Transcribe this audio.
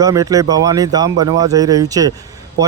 એટલે ભવાની ધામ બનવા જઈ રહ્યું છે.